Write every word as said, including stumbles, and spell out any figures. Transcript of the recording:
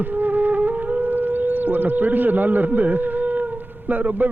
உன்னை பிரிஞ்ச நாள்ல இருந்து நான் ரொம்ப.